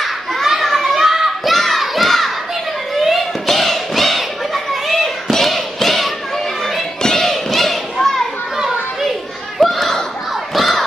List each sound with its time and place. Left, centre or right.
0.0 s children playing: centre
0.9 s children playing: centre
1.5 s crowd: centre
2.9 s a sound: centre
7.0 s a sound: centre
7.2 s children playing: centre
8.5 s children playing: centre
9.6 s a sound: centre
10.5 s crowd: centre